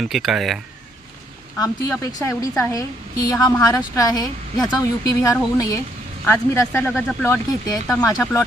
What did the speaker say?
नेमके काय आहे? आमची अपेक्षा एवढीच आहे की हा महाराष्ट्र आहे, ह्याचा UP Bihar होऊ नये. आज मी रस्त्यालगत जर प्लॉट घेते तर माझ्या प्लॉट.